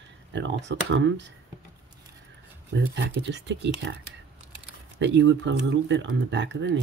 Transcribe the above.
It also comes with a package of sticky tack that you would put a little bit on the back of the